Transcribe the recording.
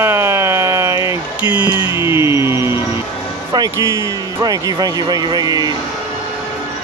Frankie! Frankie! Frankie, Frankie, Frankie, Frankie.